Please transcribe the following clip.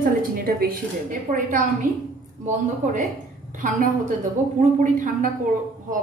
তাহলে চিনিটা বেশি দেবে। এরপর এটা আমি বন্ধ করে ঠান্ডা হতে দেবো। পুরোপুরি ঠান্ডা হওয়া।